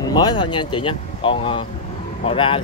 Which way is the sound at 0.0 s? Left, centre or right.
Centre.